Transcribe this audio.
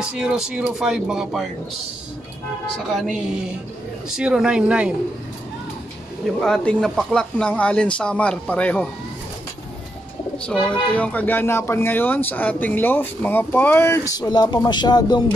005 mga pards. Saka ni 099. Yung ating napaklak ng Allen Samar pareho. So ito yung kaganapan ngayon sa ating loft mga pards. Wala pa masyadong